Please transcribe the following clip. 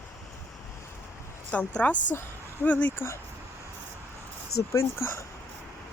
Там траса велика, зупинка.